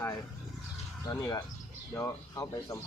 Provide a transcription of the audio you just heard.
ตอนนี้ก็เดี๋ยวเข้าไปสัม